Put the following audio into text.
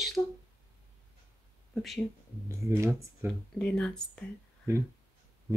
Число? Вообще? 12. 12. Или?